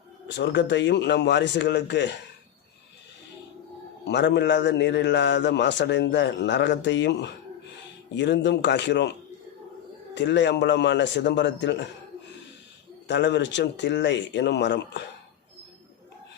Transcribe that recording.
சொர்க்கத்தையும் நம் வாரிசுகளுக்கு மரமில்லாத நீரில்லாத மாசடைந்த நரகத்தையும் இருந்தும் காக்கிறோம். தில்லை அம்பலமான சிதம்பரத்தில் தலவிருட்சம் தில்லை எனும் மரம்.